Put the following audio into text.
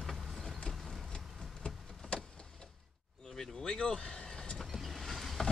A little bit of a wiggle.